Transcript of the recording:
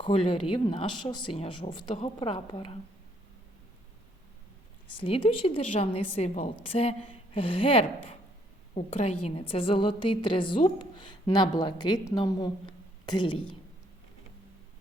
Кольорів нашого синьо-жовтого прапора. Слідуючий державний символ – це герб України. Це золотий тризуб на блакитному тлі.